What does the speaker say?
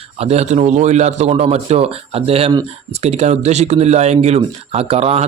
അദ്ദേഹത്തിന് വുളൂ ഇല്ലാത്തത് കൊണ്ടോ മറ്റോ അദ്ദേഹം നിസ്കരിക്കാൻ ഉദ്ദേശിക്കുന്നില്ല എങ്കിലും ആ കറാഹത്ത്.